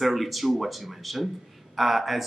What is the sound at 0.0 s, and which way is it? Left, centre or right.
Speech, centre.